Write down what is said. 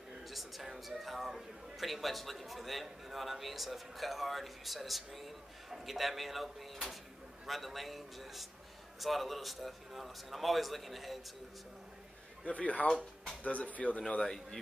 Just in terms of how I'm pretty much looking for them, you know what I mean? So if you cut hard, if you set a screen and get that man open, if you run the lane, just it's all the little stuff, you know what I'm saying? I'm always looking ahead too. So. You know, for you, how does it feel to know that you